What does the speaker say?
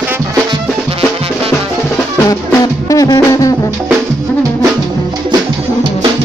(no speech)